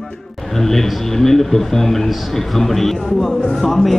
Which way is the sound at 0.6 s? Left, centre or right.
Centre.